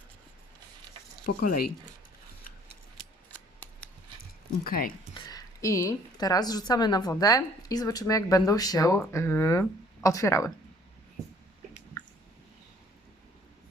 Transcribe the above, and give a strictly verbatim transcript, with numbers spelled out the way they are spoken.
Po kolei. Ok. I teraz rzucamy na wodę i zobaczymy, jak będą się yy, otwierały.